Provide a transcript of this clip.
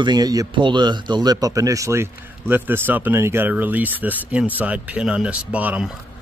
Moving it, you pull the lip up initially, lift this up, and then you got to release this inside pin on this bottom.